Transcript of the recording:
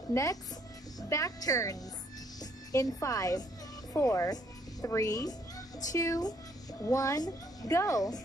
Next, back turns. In 5, 4, 3, 2, 1, go.